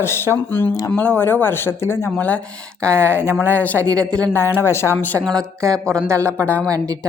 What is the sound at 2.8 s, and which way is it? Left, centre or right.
Speech, centre.